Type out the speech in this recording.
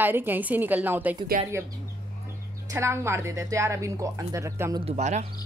Direct यहीं से निकलना होता है क्योंकि यार ये छलांग मार देता है। तो यार अभी इनको अंदर रखते हैं हम लोग दोबारा।